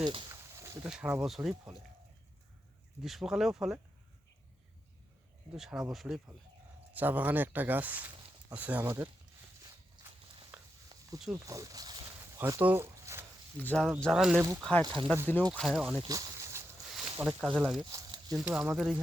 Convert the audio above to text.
এটা সারা বছরই ফলে, গ্রীষ্মকালেও ফলে, কিন্তু সারা বছরই ফলে। চা বাগানে একটা গাছ আছে আমাদের, প্রচুর ফল। হয়তো যারা লেবু খায় ঠান্ডার দিনেও খায় অনেকে, অনেক কাজে লাগে, কিন্তু আমাদের এখানে।